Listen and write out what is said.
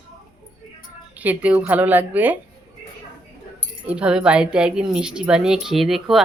খেতেও ভালো লাগবে। এইভাবে বাড়িতে একদিন মিষ্টি বানিয়ে খেয়ে দেখো।